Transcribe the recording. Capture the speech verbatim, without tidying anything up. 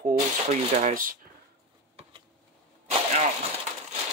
Pulls for you guys. Um.